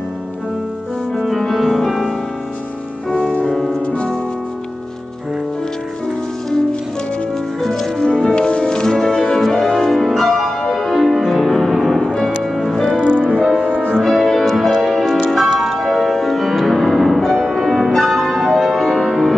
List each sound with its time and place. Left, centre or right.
1.1 s music: centre
3.8 s music: left
7.6 s music: centre
12.8 s music: centre
13.1 s music: centre
13.9 s music: centre